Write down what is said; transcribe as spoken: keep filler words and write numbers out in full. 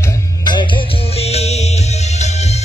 ಕನ್ನಡ ನುಡಿ.